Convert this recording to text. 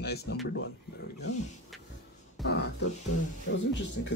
Nice numbered one. There we go. Ah, I thought that was interesting.